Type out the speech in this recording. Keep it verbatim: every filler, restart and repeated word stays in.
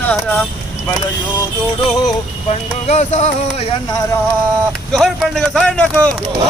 బలయోధుడు పండుగ సాయన్నరా. జోహర్ పండుగ సాయన్నకు.